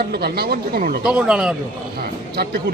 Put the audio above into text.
Local না, ওর যে কোনো লোকাল। তখন রানাঘাট লোকাল। হ্যাঁ, 4:20।